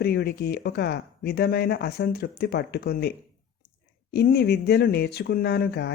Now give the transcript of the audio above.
ప్రియుడికి ఒక విధమైన అసంతృప్తి పట్టుకుంది. ఇన్ని విద్యలు నేర్చుకున్నాను.